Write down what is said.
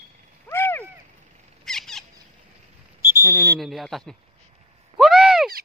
Ini di atas nih. Kubi.